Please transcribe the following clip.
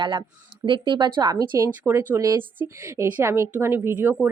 গেলাম। দেখতেই পাচ্ছ আমি চেঞ্জ করে চলে এসেছি, এসে আমি একটুখানি ভিডিও করে।